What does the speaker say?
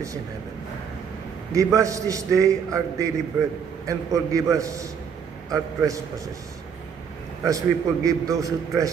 Is in heaven. Give us this day our daily bread, and forgive us our trespasses, as we forgive those who trespass.